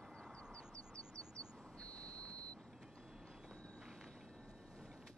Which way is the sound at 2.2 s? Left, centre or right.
Left.